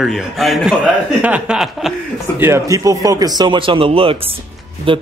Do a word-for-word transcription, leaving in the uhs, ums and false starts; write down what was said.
You. I know that. Yeah, people focus so much on the looks that